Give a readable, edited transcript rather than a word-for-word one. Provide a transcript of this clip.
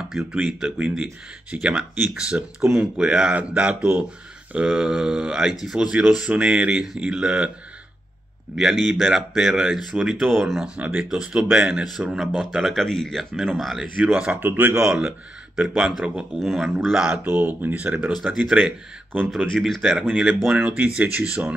Più tweet, quindi si chiama X. Comunque ha dato ai tifosi rossoneri il via libera per il suo ritorno, ha detto: sto bene, solo una botta alla caviglia, meno male. Giroud ha fatto due gol, per quanto uno annullato, quindi sarebbero stati tre contro Gibilterra, quindi le buone notizie ci sono.